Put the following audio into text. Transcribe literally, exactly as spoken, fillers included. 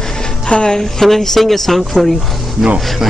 Hi, can I sing a song for you? No.